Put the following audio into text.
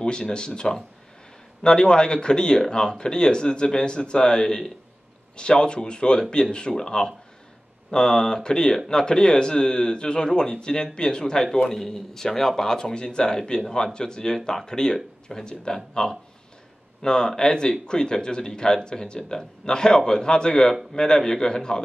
图形的视窗。那另外还有一个 clear 哈，clear 是这边是在消除所有的变数了哈。那 clear 是就是说，如果你今天变数太多，你想要把它重新再来一遍的话，你就直接打 clear 就很简单啊。那 exit quit 就是离开，这很简单。那 help 它这个 MATLAB 有一个很好的。